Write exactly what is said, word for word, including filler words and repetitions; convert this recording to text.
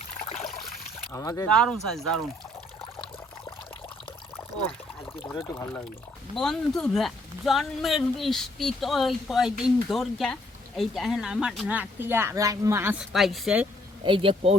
আমাদের দারুণ সাইজ, দারুণ। ও আজকে ধরে একটু ভালো লাগলো। বন্ধুরা, জন্মের বৃষ্টি তো ওই কয়দিন ধরে। এই দেখেন আমার নাতি আর মাছ পাইছে, এই যে।